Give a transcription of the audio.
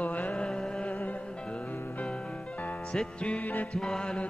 Bohème, c'est une étoile.